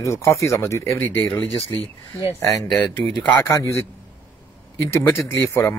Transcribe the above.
Do the coffees, I must do it every day religiously. Yes. And I can't use it intermittently for a